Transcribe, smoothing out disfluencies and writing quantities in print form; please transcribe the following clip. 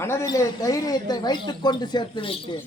மனதிலே தைரியத்தை வைத்துக் கொண்டு சேர்த்து வைத்தேன்.